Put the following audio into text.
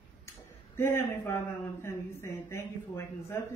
Dear Heavenly Father, I want to come to you saying thank you for waking us up.